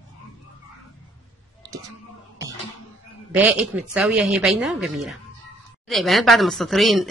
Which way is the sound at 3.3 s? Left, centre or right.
Centre.